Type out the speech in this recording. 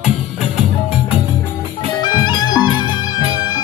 (no speech)